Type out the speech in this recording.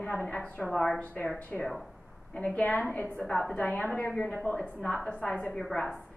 Have an extra large there too. And again, it's about the diameter of your nipple, it's not the size of your breast.